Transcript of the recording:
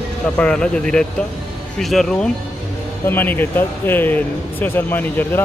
Para apagarla ya es directa. Switch de run, las maniguetas, el manillar de la